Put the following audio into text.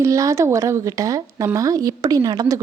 இல்லாத உறவுகிட்ட நம்ம எப்படி நடந்து.